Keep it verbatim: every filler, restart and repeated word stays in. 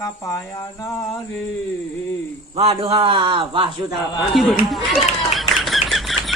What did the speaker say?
પાયા ના રે. વાહ ડોહા વાહ, શું તારા.